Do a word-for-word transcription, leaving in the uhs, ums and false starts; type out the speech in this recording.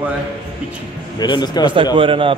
My jedeme dneska Bez tak pojede na.